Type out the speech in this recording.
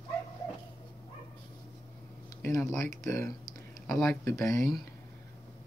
And I like the bang.